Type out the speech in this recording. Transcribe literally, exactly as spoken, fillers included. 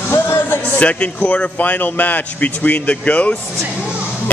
Second quarterfinal match between the Ghost.